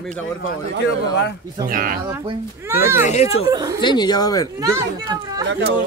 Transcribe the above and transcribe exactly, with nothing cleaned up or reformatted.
Mi sabor favorito. Quiero probar. Y son helados, pues. No. ¿Qué es eso? Señor, ya va a ver. No, quiero probar.